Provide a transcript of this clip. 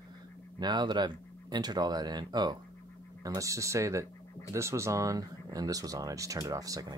Now that I've entered all that in, oh, and let's just say that this was on and this was on. I just turned it off a second ago.